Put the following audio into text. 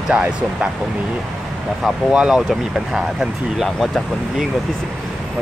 จ่ายส่วนต่างตรงนี้นะครับเพราะว่าเราจะมีปัญหาทันทีหลังว่าจากวันยิ่งวันที่